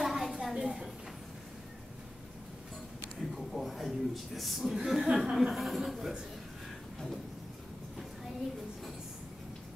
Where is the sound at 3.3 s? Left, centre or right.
Centre.